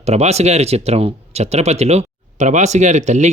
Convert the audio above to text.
ప్రభాస్ గారి చిత్రం ఛత్రపతిలో ప్రభాస్ గారి తల్లి.